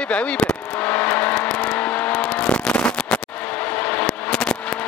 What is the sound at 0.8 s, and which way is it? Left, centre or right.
Vehicle, left.